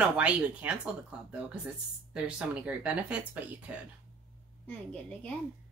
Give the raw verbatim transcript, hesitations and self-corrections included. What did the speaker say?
Know why you would cancel the club though, because it's there's so many great benefits, but you could. And get it again.